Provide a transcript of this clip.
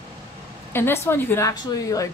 And this one you can actually like